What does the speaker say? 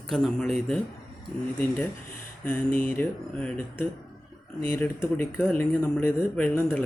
ഒക്കെ നമ്മളിതിന്റെ നീരെടുത്ത് കുടിക്കുകയോ അല്ലെങ്കിൽ നമ്മളിത് വെള്ളം.